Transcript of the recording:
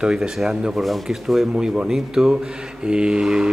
Estoy deseando, porque aunque isto é moi bonito e.